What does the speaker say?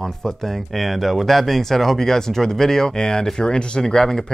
On foot thing. And with that being said, I hope you guys enjoyed the video. And if you're interested in grabbing a pair